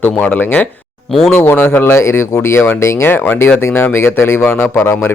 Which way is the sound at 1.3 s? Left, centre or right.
Left.